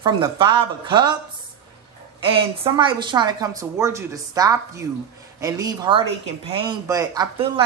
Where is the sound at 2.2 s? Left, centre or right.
Centre.